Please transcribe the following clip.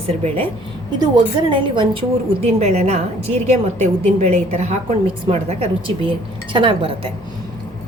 ಹೆಸರುಬೇಳೆ. ಇದು ಒಗ್ಗರಣೆಯಲ್ಲಿ ಒಂಚೂರು ಉದ್ದಿನಬೇಳೆನ ಜೀರಿಗೆ ಮತ್ತು ಉದ್ದಿನಬೇಳೆ ಈ ಥರ ಹಾಕ್ಕೊಂಡು ಮಿಕ್ಸ್ ಮಾಡಿದಾಗ ರುಚಿ ಚೆನ್ನಾಗಿ ಬರುತ್ತೆ.